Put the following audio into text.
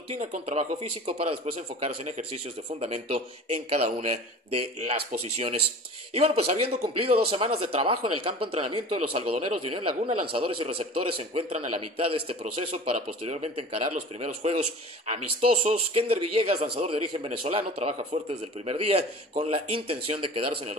Rutina con trabajo físico para después enfocarse en ejercicios de fundamento en cada una de las posiciones. Y bueno, pues habiendo cumplido 2 semanas de trabajo en el campo de entrenamiento de los algodoneros de Unión Laguna, lanzadores y receptores se encuentran a la mitad de este proceso para posteriormente encarar los primeros juegos amistosos. Kender Villegas, lanzador de origen venezolano, trabaja fuerte desde el primer día con la intención de quedarse en el